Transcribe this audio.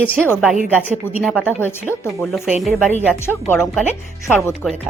ওর বাড়ির গাছে পুদিনা পাতা হয়েছিল, তো বললো ফ্রেন্ডের বাড়ি যাচ্ছ, গরমকালে শরবত করে খা।